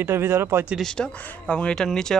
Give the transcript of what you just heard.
এটার ভিতরে 35টা এবং এটার নিচে।